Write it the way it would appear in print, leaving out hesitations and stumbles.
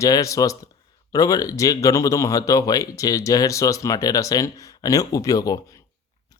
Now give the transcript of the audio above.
જાહેર સ્વાસ્થ્ય, બરાબર, જે ઘણું બધું મહત્ત્વ હોય છે જાહેર સ્વાસ્થ્ય માટે રસાયણ અને ઉપયોગો.